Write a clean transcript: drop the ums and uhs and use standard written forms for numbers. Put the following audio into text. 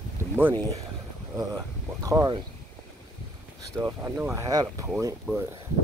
The money, my car and stuff. I know I had a point, but.